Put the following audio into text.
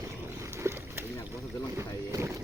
এই এক বছর দিলাম খাইয়ে।